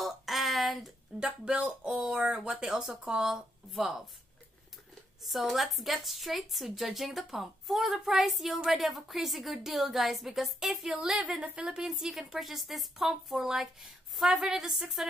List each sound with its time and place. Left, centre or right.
0.0 s a sound: centre
1.2 s speech: right
1.9 s speech: centre
5.2 s a woman's voice: centre
11.1 s speech: right
11.8 s speech: centre
14.7 s a woman's voice: centre